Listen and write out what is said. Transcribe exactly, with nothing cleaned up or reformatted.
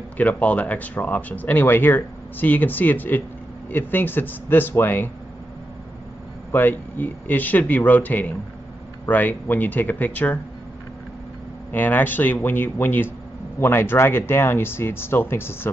Get up all the extra options. Anyway, here, see, you can see it, it, it thinks it's this way, but it should be rotating, right, when you take a picture. And actually, when you when you when I drag it down, you see it still thinks it's a